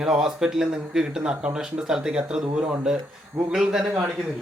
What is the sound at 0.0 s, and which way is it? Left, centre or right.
A woman's voice, centre.